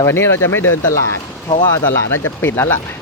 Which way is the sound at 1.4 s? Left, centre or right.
Left.